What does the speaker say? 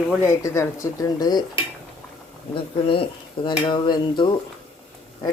അടിപൊളിയായിട്ട് തിളച്ചിട്ടുണ്ട്. ഇതൊക്കെ നല്ല വെന്തു.